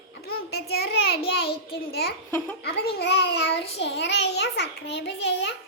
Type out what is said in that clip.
അപ്പൊ മുട്ടച്ചോറ് റെഡി ആയിട്ടുണ്ട്. അപ്പൊ നിങ്ങൾ എല്ലാവരും ഷെയർ ചെയ്യുക, സബ്സ്ക്രൈബ് ചെയ്യുക.